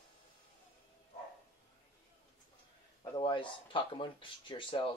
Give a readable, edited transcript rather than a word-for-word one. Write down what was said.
Otherwise, talk amongst yourselves.